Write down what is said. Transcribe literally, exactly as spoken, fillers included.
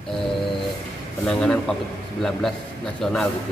Eh, penanganan COVID sembilan belas nasional gitu.